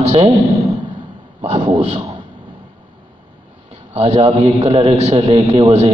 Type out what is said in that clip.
से महफूज हो। आज आप ये कलरिक से लेके वज़ीर।